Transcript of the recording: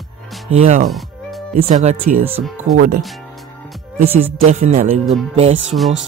Yo, this is gonna taste good. This is definitely the best roast